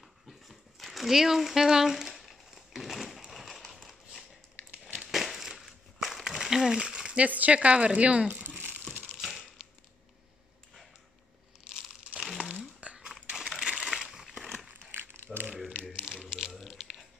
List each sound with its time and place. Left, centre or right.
0.0 s a sound: centre
7.2 s speech: right
8.5 s crumpling: right
9.2 s a sound: centre
11.7 s crumpling: centre
12.2 s crumpling: centre
15.0 s crumpling: right
15.9 s a sound: centre
16.5 s biting: centre